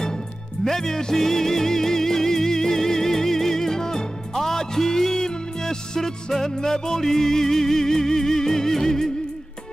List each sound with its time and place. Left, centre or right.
0.7 s music: centre